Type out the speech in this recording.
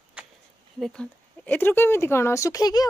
ଦେଖନ୍ତୁ, ଏଥିରୁ କେମିତି କ'ଣ ଶୁଖେଇକି।